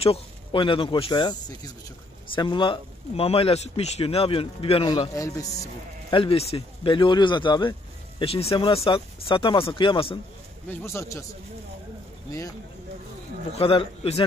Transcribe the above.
Çok oynadın koçlaya. 8,5. Sen bununla mamayla süt mü içiyorsun? Ne yapıyorsun biberonla? El besisi bu. El besi. Belli oluyor zaten abi. E şimdi sen buna satamazsın, kıyamazsın. Mecbur satacağız. Niye? Bu kadar özen.